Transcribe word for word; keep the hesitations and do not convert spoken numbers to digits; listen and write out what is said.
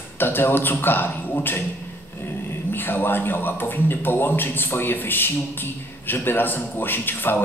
Taddeo Zuccari, uczeń Michała Anioła, powinny połączyć swoje wysiłki, żeby razem głosić chwałę.